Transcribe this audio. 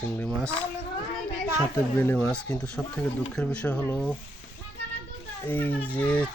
চিংড়ি মাছ, সাথে বেলে মাছ। কিন্তু সব থেকে দুঃখের বিষয় হলো এই যে।